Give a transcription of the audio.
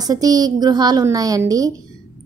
వసతి గృహాలు ఉన్నాయండి.